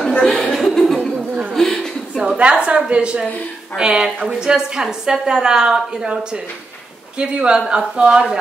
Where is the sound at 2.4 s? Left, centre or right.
Right.